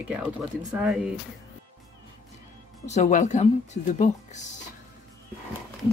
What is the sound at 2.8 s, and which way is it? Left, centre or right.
Speech, left.